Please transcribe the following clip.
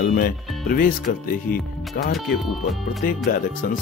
में प्रवेश करते ही कार के ऊपर प्रत्येक डायरेक्शन।